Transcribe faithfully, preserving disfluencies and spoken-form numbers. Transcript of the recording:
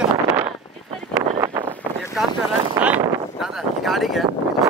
एक काम करा दादा, ही गाडी घ्या. मी.